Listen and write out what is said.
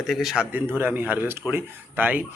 থেকে 7 দিন ধরে আমি হারভেস্ট করি, তাই।